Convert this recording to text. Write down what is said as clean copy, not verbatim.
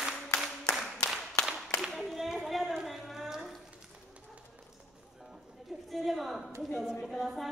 です。ありがとうございます。曲中でもぜひ踊ってください。